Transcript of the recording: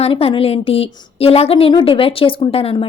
పనులేంటి, ఇలాగ నేను డివైడ్ చేసుకుంటాను అనమాట.